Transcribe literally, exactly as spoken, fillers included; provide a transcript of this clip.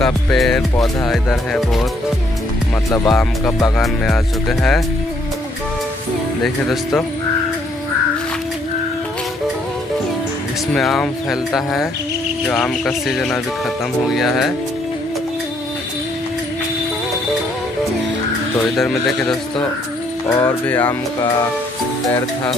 का पेड़ पौधा इधर है बहुत, मतलब आम का बागान में आ चुके हैं। देखिए दोस्तों, इसमें आम फैलता है, जो आम का सीजन अभी ख़त्म हो गया है। तो इधर में देखिए दोस्तों, और भी आम का पेड़ था।